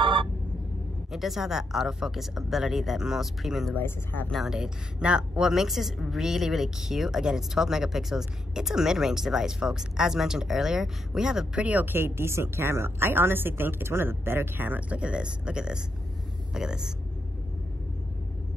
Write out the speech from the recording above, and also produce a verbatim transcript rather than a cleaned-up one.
It does have that autofocus ability that most premium devices have nowadays. Now, what makes this really, really cute, again, it's twelve megapixels. It's a mid-range device, folks. As mentioned earlier, we have a pretty okay, decent camera. I honestly think it's one of the better cameras. Look at this. Look at this. Look at this.